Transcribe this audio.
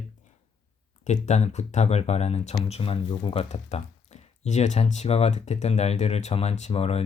겠다는 부탁을 바라는 정중한 요구 같았다. 이제야 잔치가 가득했던 날들을 저만치.